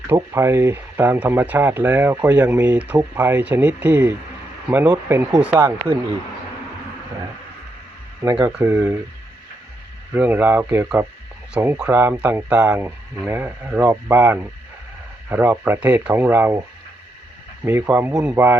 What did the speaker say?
ทุกภัยตามธรรมชาติแล้วก็ยังมีทุกภัยชนิดที่มนุษย์เป็นผู้สร้างขึ้นอีก นะ นั่นก็คือ เรื่องราวเกี่ยวกับสงครามต่างๆนะรอบบ้าน รอบประเทศของเรา มีความวุ่นวาย